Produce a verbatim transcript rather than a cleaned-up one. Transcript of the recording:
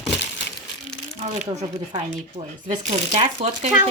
Але то вже буде файний поїзд. Ви складете, сфоткаєте.